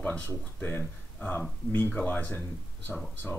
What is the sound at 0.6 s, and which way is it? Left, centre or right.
Speech, left.